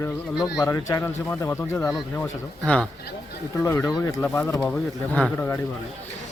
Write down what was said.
लोक भरारी चॅनलच्या माध्यमातून जे झालं होतं नेवाशाचं, इकडला व्हिडिओ बघितला, बाजारभाव बघितले, मग इकडं गाडी भरली.